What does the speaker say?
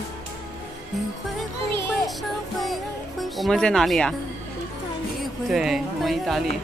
我们在哪里啊？对，我们意大利。